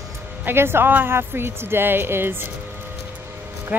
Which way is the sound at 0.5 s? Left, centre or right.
Right.